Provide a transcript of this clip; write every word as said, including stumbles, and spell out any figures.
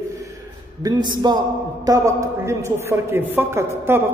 بالنسبة للطابق اللي متوفر كاين فقط الطابق.